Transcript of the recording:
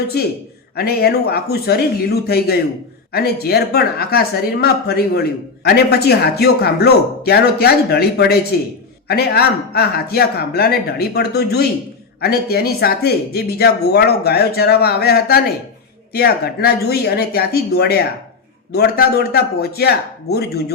છે અને એનું આખું શરીર લીલું થઈ ગયું અને ઝેર પણ આખા શરીરમાં ફરી વળ્યું. અને પછી હાથીઓ ખાંભલો ત્યાંનો ત્યાં જ ઢળી પડે છે. અને આમ આ હાથિયા ખાંભલાને ઢળી પડતો જોઈ અને તેની સાથે જે બીજા ગોવાળો ગાયો ચરાવવા આવ્યા હતા ને, તે આ ઘટના જોઈ અને ત્યાંથી દોડ્યા. દોડતા દોડતા પહોંચ્યા ગુર.